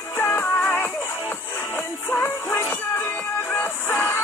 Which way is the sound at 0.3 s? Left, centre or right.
Left.